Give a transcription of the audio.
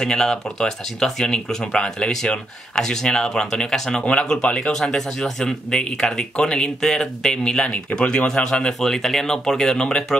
Señalada por toda esta situación, incluso en un programa de televisión, ha sido señalada por Antonio Cassano como la culpable y causante de esta situación de Icardi con el Inter de Milán. Y por último estamos hablando de fútbol italiano, porque dos nombres